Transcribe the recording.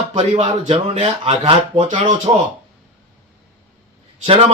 પરિવારજનોને આઘાત પહોંચાડો છો. શરમ.